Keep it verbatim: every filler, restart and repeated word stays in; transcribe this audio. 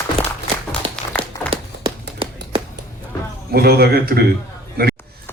முதலாவதாக திரு.